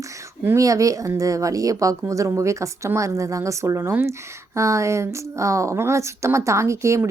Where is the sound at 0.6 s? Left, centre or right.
Right.